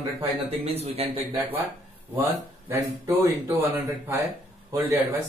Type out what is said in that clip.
105 nothing means we can take that one 1, then 2 into 105 whole divided by.